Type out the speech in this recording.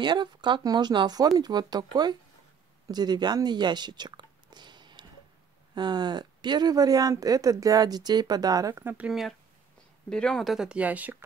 Примеров, как можно оформить вот такой деревянный ящичек. Первый вариант — это для детей подарок, например. Берем вот этот ящик.